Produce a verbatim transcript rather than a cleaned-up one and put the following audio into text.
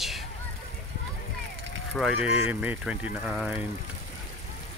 Friday, May twenty-ninth.